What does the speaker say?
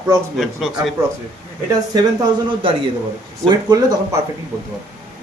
Approx বলছি। Approx। Approx এটা 7000ও দাঁড়িয়ে যেতে পারে, ওয়েট করলে তখন পারফেক্টলি বলতে পারবো।